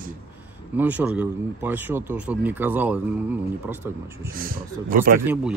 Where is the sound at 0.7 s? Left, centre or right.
Centre.